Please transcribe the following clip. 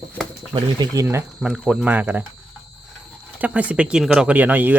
บ่ได้มีไผกินนะ มันขนมาก็ได้ จักไผสิไปกินกะดอกกะเดี้ยเนาะอีเอื้อย